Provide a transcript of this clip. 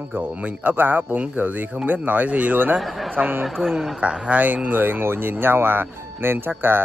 Kiểu mình ấp á ấp úng kiểu gì không biết nói gì luôn á. Xong cứ cả hai người ngồi nhìn nhau à, nên chắc là.